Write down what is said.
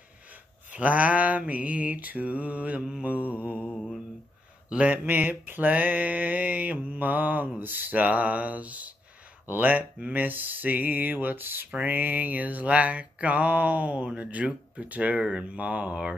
Fly me to the moon. Let me play among the stars. Let me see what spring is like on Jupiter and Mars.